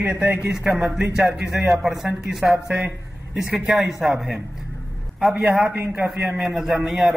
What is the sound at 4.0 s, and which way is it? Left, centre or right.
A man's voice, centre.